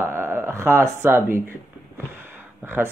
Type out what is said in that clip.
خاصة بك.